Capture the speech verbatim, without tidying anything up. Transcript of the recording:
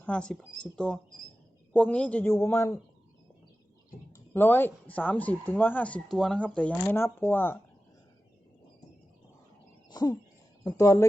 ห้าสิบหกสิบตัว พวกนี้จะอยู่ประมาณ ร้อยสามสิบถึงร้อยห้าสิบตัวนะครับ แต่ยังไม่นับเพราะว่า มันตัวเล็ก